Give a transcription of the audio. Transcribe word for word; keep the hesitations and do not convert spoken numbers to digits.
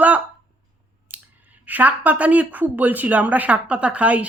শাক পাতা নিয়ে খুব বলছিল, আমরা শাক পাতা খাই।